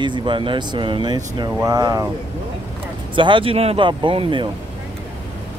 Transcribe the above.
Easy by Nursery and Nature. Wow. So how'd you learn about bone meal?